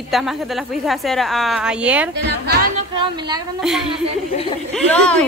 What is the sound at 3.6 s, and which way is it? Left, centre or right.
A woman's voice, centre.